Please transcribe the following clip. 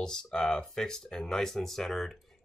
Fixed and nice and centered.